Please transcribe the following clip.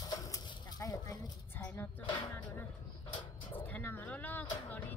Cả cái ở tay nó chỉ xài nó tự nó rồi nè, chỉ thấy nó mà nó lo không có đi.